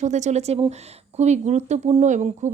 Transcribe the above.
হতে চলেছে এবং খুবই গুরুত্বপূর্ণ এবং খুব।